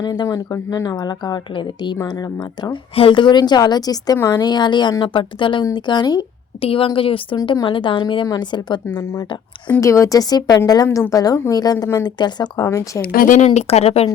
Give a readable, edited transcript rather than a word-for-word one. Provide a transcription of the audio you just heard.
మానేద్దాం అనుకుంటున్నా, నా వల్ల కావట్లేదు టీ మానడం మాత్రం. హెల్త్ గురించి ఆలోచిస్తే మానేయాలి అన్న పట్టుదల ఉంది, కానీ టీ వంక చూస్తుంటే మళ్ళీ దాని మీదే మనసు వెళ్ళిపోతుంది అనమాట. ఇంక ఇవి వచ్చేసి పెండలం దుంపలు. మీలో ఎంతమందికి తెలుసా కామెంట్ చేయండి. అదేనండి కర్ర.